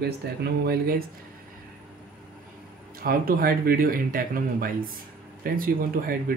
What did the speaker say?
Guys, Tecno Mobile guys, how to hide video in Tecno mobiles. Friends, you want to hide video.